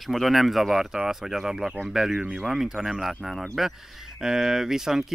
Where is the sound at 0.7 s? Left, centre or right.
Centre.